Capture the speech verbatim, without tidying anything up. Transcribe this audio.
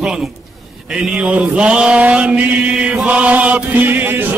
Χρόνου. Εν Ιορδάνη βαπτίζομαι.